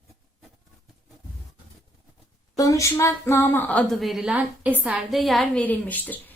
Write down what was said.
Danışmentname adı verilen eserde yer verilmiştir.